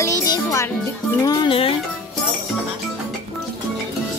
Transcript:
Only this one. No, ne.